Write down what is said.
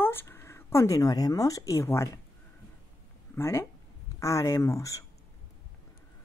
Continuaremos igual, ¿vale? Haremos.